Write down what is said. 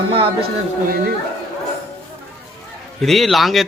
అమ్మ ఆపరేషన్ చేసుకుని. ఇది లాంగ్.